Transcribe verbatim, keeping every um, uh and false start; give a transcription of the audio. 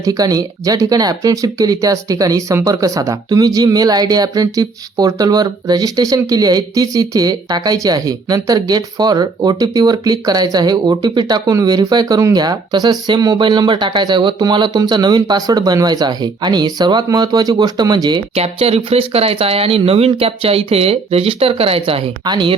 ठिकाणी ज्या ठिकाणी अप्रेंटिसशिप केली त्याच ठिकाणी संपर्क साधा. तुम्ही जी mail I D apprenticeship पोर्टलवर रजिस्ट्रेशन केली आहे, तीच इथे टाकायची आहे. नंतर gate for OTP वर क्लिक करायचं आहे. ओटीपी टाकून व्हेरीफाय करून घ्या. तसंच same mobile number टाकायचा आहे व तुम्हाला तुमचा नवीन पासवर्ड बनवायचा आहे. आणि सर्वात महत्वाची गोष्ट म्हणजे कॅप्चा रिफ्रेश करायचा आहे आणि नवीन कॅप्चा इथे रजिस्टर करायचा आहे आणि.